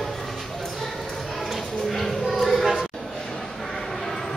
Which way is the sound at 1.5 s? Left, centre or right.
Centre.